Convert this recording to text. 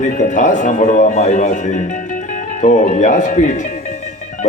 કથા સાંભળવામાં આવ્યા છે. તો વ્યાસપીઠ.